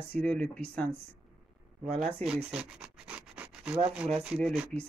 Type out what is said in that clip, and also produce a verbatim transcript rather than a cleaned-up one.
Rassurer le puissance. Voilà ces recettes qui va vous rassurer le puissance.